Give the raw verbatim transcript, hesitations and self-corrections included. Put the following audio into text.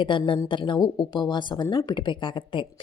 ನಂತರ ನಾವು ಉಪವಾಸವನ್ನು ಬಿಡಬೇಕಾಗತ್ತೆ.